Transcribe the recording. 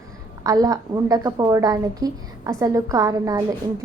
అలా ఉండకపోవడానికి అసలు కారణాలు.